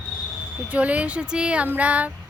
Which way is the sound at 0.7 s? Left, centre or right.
Right.